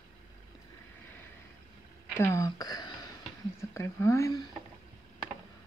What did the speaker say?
Так, закрываем.